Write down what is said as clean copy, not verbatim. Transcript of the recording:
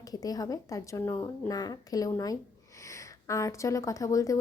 খেতে হবে, তার জন্য না খেলেও নয়। আর চলো কথা বলতে।